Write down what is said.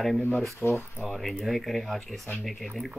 Members को और enjoy करें आज के संडे के दिन को।